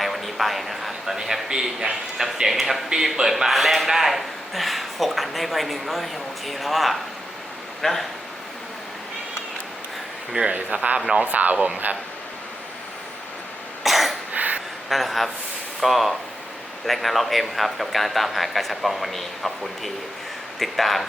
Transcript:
วันนี้ไปนะครับ ตอนนี้ happy ยังน้ำเสียงนี่ happy เปิดมาอันแรกได้ หกอันได้ใบหนึ่งก็ยังโอเคแล้วอะนะ เหนื่อยสภาพน้องสาวผมครับ นั่นแหละครับ ก็ Ragnarok M ครับ กับการตามหากาชาปองวันนี้ ขอบคุณที่ติดตาม